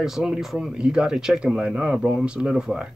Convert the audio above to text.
Somebody from, he got to check him like, nah, bro, I'm solidified.